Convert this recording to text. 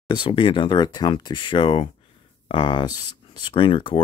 This will be another attempt to show screen record.